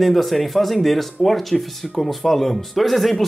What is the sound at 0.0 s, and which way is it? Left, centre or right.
Speech, centre.